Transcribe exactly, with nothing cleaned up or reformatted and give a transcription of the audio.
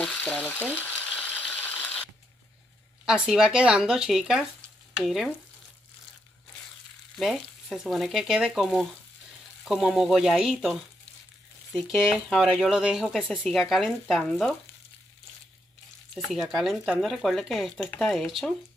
Mostrar, ¿ok? Así va quedando, chicas. Miren. ¿Ves? Se supone que quede como, como amogolladito. Así que ahora yo lo dejo que se siga calentando. Se siga calentando. Recuerde que esto está hecho.